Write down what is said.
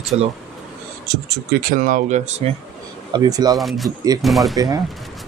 चलो छुप छुप के खेलना होगा इसमें। अभी फ़िलहाल हम 1 नंबर पे हैं।